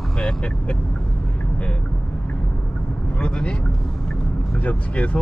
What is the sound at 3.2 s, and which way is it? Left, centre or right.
Vehicle, left.